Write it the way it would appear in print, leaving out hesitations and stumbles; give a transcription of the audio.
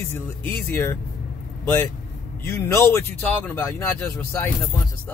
easier, but you know what you're talking about. You're not just reciting a bunch of stuff.